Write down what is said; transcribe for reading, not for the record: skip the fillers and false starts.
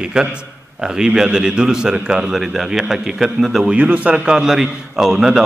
حقیقت هغې بیا د لیدلو سره کار لري، د هغې حقیقت نه د ویلو سره کار لري او نه د.